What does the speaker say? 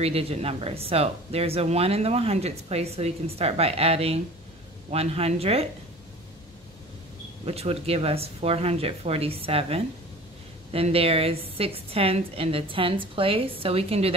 Three-digit numbers. So there's a 1 in the 100s place, so we can start by adding 100, which would give us 447. Then there is 6 tens in the tens place, so we can do